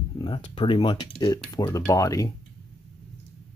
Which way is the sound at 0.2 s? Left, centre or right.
Left.